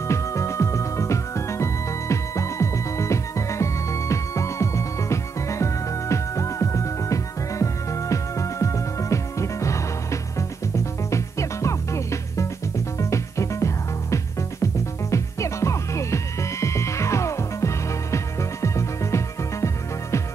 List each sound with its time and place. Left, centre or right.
0.1 s music: left
10.8 s music: left